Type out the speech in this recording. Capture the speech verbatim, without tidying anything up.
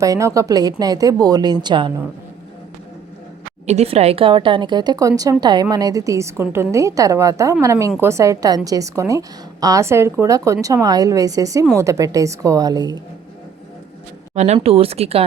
పైన ఒక ప్లేట్ని అయితే బోర్లించాను. ఇది ఫ్రై కావటానికైతే కొంచెం టైం అనేది తీసుకుంటుంది. తర్వాత మనం ఇంకో సైడ్ టర్న్ చేసుకొని ఆ సైడ్ కూడా కొంచెం ఆయిల్ వేసేసి మూత పెట్టేసుకోవాలి. మనం టూర్స్కి కానీ.